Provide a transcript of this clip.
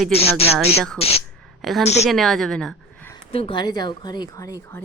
যে ঝগড়া, ওই দেখো, এখান থেকে নেওয়া যাবে না। তুমি ঘরে যাও, ঘরে ঘরে ঘরে।